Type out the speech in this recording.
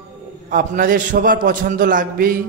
আপনাদের সবার পছন্দ লাগবেই।